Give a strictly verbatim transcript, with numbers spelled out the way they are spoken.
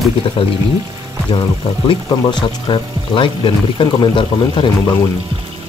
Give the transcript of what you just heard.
Video kita kali ini. Jangan lupa klik tombol subscribe, like, dan berikan komentar-komentar yang membangun.